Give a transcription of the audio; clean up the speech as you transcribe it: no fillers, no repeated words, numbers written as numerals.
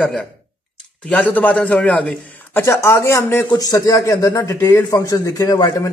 कर रहा है। तो यहाँ तक तो बात हमें समझ में आ गई। अच्छा, आगे हमने कुछ सतह के अंदर ना डिटेल फंक्शन लिखे हुए विटामिन।